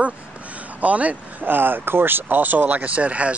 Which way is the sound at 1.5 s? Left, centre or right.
Right.